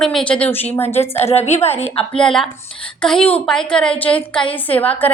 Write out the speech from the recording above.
पौर्णिमेच्या दिवशी म्हणजेच रविवारी आपल्याला काही उपाय करायचे आहेत, काही सेवा करायची.